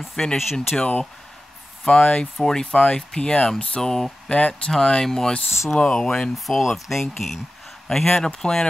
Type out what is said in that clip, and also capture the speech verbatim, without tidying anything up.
Finish until five forty-five p m, so that time was slow and full of thinking. I had a plan.